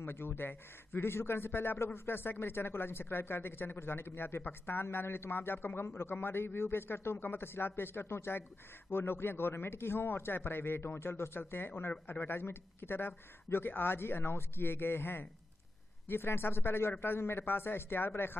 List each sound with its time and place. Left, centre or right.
0.0 s speech: left
5.9 s a man's voice: left
6.1 s speech: left